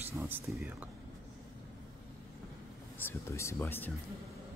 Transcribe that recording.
16 век. Святой Себастьян.